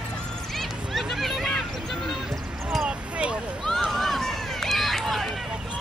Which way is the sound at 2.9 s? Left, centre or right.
Right.